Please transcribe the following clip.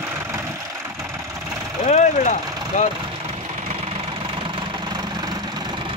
এই বেটা ধর।